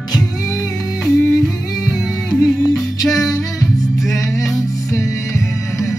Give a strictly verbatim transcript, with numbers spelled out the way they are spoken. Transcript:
Keep just dancing.